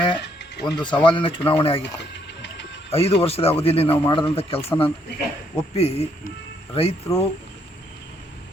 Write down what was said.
ಒಂದು ಸವಾಲಿನ ಚುನಾವಣೆ ಆಗಿತ್ತು. 5 ವರ್ಷದ ಅವಧಿಯಲ್ಲಿ ನಾವು ಮಾಡಿದಂಥ ಕೆಲಸನ ಒಪ್ಪಿ ರೈತರು.